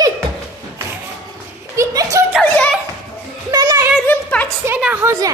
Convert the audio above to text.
Víte, co to je? Jsme na jednom pačce nahoře.